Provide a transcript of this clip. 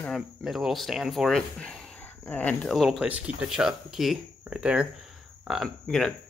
I made a little stand for it and a little place to keep the chuck key right there. I'm gonna